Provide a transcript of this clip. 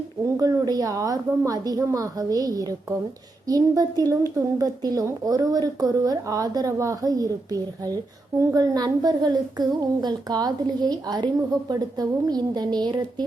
உங்களுடைய ஆர்வம் அதிகமாகவே இருக்கும். இன்பத்திலும் துன்பத்திலும் ஒருவருக்கொருவர் ஆதரவாக இருப்பீர்கள். உங்கள் நண்பர்களுக்கு உங்கள் காதலியை அறிமுகப்படுத்தவும் இந்த நேரத்தில்.